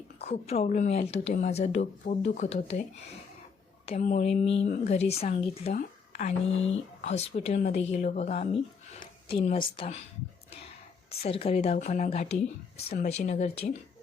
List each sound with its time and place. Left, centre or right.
0.3 s speech: left
3.8 s speech: left
11.2 s speech: left